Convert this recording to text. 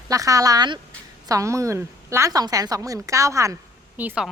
ราคา1,229,000มี